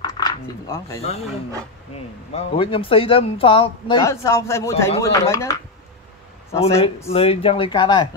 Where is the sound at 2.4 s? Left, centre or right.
Centre.